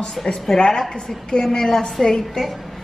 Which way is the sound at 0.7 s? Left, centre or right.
Left.